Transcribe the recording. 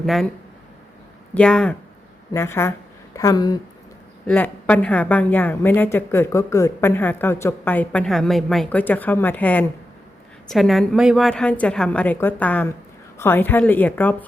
นั้น ยากนะคะทำ และปัญหาบางอย่างไม่น่าจะเกิดก็เกิดปัญหาเก่าจบไปปัญหาใหม่ ๆ ก็จะเข้ามาแทน ฉะนั้นไม่ว่าท่านจะทำอะไรก็ตาม ขอให้ท่านละเอียดรอบ